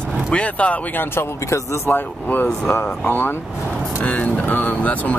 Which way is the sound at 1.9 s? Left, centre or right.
Left.